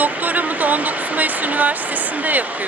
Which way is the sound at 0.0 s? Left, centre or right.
Right.